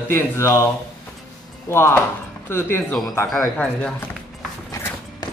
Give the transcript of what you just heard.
垫子哦，哇，这个垫子我们打开来看一下。